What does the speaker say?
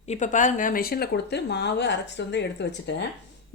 இப்போ பாருங்கள், மிஷினில் கொடுத்து மாவு அரைச்சிட்டு வந்து எடுத்து வச்சுட்டேன்.